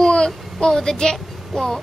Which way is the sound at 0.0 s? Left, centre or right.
Left.